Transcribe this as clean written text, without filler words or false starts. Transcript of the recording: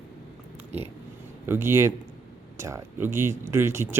예, 여기에 자, 여기를 기점.